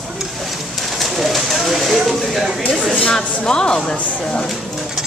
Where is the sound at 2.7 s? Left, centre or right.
Centre.